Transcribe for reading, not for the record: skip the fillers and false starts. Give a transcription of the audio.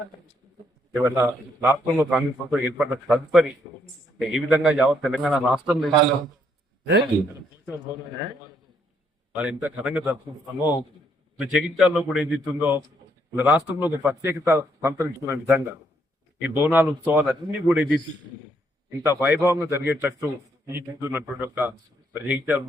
ఇవాళ రాష్ట్రంలో కాంగ్రెస్ ప్రభుత్వం ఏర్పడిన తదుపరి ఏ విధంగా యావత్ తెలంగాణ రాష్ట్రంలో మరి ఎంత ఘనంగా జరుపుకుంటున్నామో, జగిత్యాలలో కూడా ఏదైతుందో రాష్ట్రంలో ఒక ప్రత్యేకత సంతరించుకున్న విధంగా ఈ బోనాల ఉత్సవాలు అన్ని కూడా ఏదైతే ఇంత వైభవంగా జరిగేటట్టు తీర్చిదిద్దుతున్నటువంటి ఒక జగిత్యాల.